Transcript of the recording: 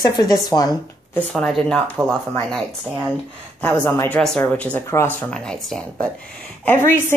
Except for this one. This one I did not pull off of my nightstand. That was on my dresser, which is across from my nightstand. But every